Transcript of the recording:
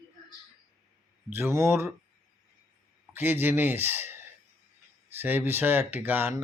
ঝুমুর কী জিনিস সেই বিষয়ে একটি গান।